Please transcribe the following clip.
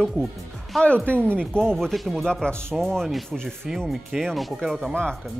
Preocupem. Ah, eu tenho um Nikon, vou ter que mudar para Sony, Fujifilm, Canon, qualquer outra marca?